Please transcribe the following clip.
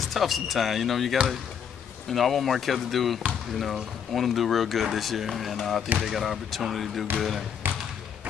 It's tough sometimes, you know, you gotta, you know, I want Marquette to do, you know, I want them to do real good this year, and I think they got an opportunity to do good. And